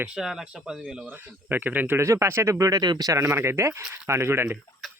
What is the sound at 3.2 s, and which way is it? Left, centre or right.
Speech, right.